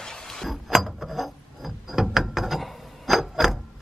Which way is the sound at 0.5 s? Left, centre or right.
Centre.